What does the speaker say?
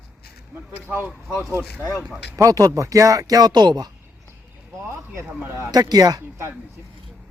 มันเป็นเผาทดได้ของข่อย เผาทดบ่เกียร์ออโต้บ่ บ่เกียร์ธรรมดา จักเกียร์ ตันนี่สิ